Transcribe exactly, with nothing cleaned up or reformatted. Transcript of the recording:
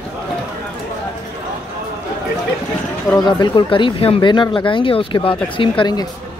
रोज़ा बिल्कुल करीब है, हम बैनर लगाएंगे और उसके बाद तकसीम करेंगे।